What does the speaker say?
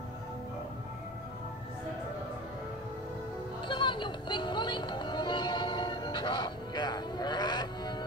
So long, you big bully! Tough guy, huh?